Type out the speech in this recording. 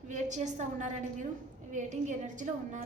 Wait చేస్తూ ఉన్నారండి మీరు, వెయిటింగ్ ఎనర్జీలో ఉన్నారు.